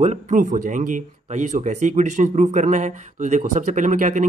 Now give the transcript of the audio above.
Proof हो जाएंगे। तो आइए इसको कैसे इक्विडिस्टेंस प्रूफ करना है, तो देखो सबसे पहले हम क्या करेंगे।